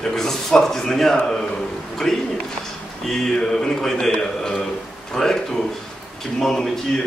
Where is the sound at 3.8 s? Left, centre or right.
Centre.